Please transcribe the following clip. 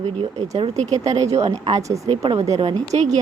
Video એ જરૂરથી કહેતા રહેજો. અને આ છે શ્રીફળ વધારવાની જગ્યા.